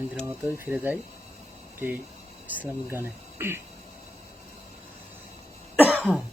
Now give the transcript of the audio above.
দিনের মতোই ফিরে যাই একটি ইসলামিক গানে।